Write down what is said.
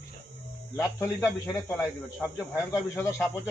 ল্যাপথলিনটা বিছানার তলায় দেবেন। সবচেয়ে ভয়ঙ্কর বিষয়টা সাপ হচ্ছে।